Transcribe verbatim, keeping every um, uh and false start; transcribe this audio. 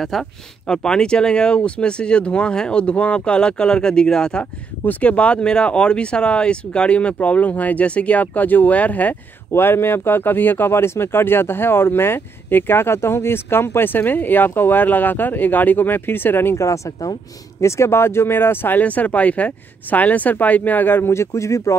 था और पानी चले गया, उसमें से जो धुआं है वो धुआं आपका अलग कलर का दिख रहा था। उसके बाद मेरा और भी सारा इस गाड़ियों में प्रॉब्लम हुआ है, जैसे कि आपका जो वायर है, वायर में आपका कभी कभार इसमें कट जाता है और मैं ये क्या करता हूँ कि इस कम पैसे में ये आपका वायर लगाकर ये गाड़ी को मैं फिर से रनिंग करा सकता हूँ। इसके बाद जो मेरा साइलेंसर पाइप है, साइलेंसर पाइप में अगर मुझे कुछ भी प्रॉब्लम।